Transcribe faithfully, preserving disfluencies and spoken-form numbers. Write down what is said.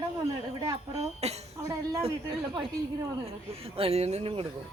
വന്ന് കിടക്കും. ഇവിടെ അപ്പുറം അവിടെ എല്ലാ വീട്ടുകളിലും പട്ടി ഇങ്ങനെ വന്ന് കിടക്കും. മണികണ്ഠനും കൊടുക്കും.